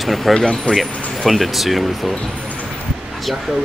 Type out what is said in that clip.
On a program, probably get funded soon, I would have thought.